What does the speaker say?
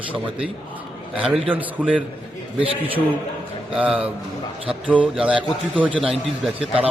সময়তেই হ্যামিল্টন স্কুলের বেশ কিছু ছাত্র যারা একত্রিত হয়েছে 90s ব্যাচে, তারা।